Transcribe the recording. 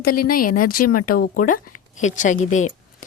Energy ಮಟ್ಟವೂ ಕೂಡ ಹೆಚ್ಚಾಗಿದೆ.